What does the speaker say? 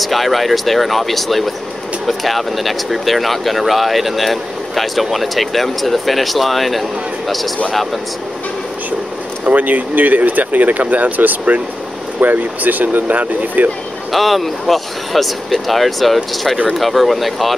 Sky riders there, and obviously with Cav and the next group, they're not going to ride, and then guys don't want to take them to the finish line, and that's just what happens. Sure. And when you knew that it was definitely going to come down to a sprint, where were you positioned and how did you feel? Well, I was a bit tired, so I just tried to recover when they caught.